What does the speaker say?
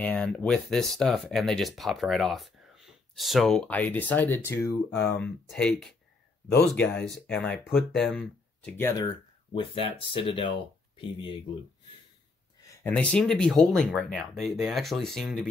And with this stuff, and they just popped right off. So I decided to take those guys and I put them together with that Citadel PVA glue. And they seem to be holding right now. They actually seem to be.